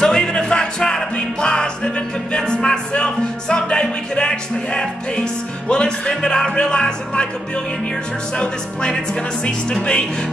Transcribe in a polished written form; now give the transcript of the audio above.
So even if I try to be positive and convince myself someday we could actually have peace, well, it's then that I realize in like a billion years or so this planet's gonna cease to be.